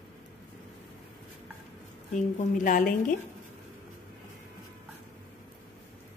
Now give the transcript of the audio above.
हींग को मिला लेंगे।